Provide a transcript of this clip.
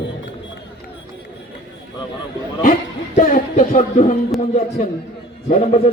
একটা একটা শট গ্রহণ যাচ্ছেন 6 নম্বর।